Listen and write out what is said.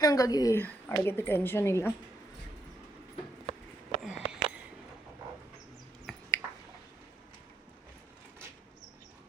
ಹಾಗಾಗಿ ಅಡುಗೆದು ಟೆನ್ಷನ್ ಇಲ್ಲ.